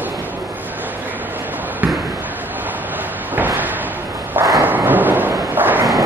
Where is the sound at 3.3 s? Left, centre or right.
Right.